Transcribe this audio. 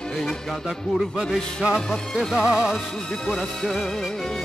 Em cada curva deixava pedaços de coração.